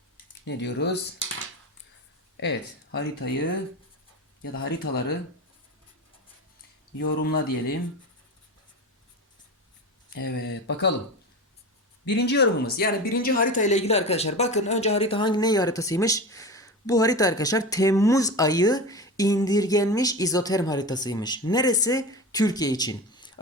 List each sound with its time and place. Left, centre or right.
0.4 s speech: left
2.4 s speech: left
4.5 s speech: left
7.0 s speech: left
10.2 s speech: left
12.0 s speech: left; by 23.3 s centre